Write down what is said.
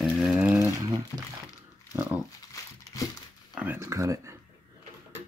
Uh-oh. I'm gonna have to cut it.